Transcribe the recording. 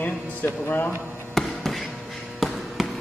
Step around.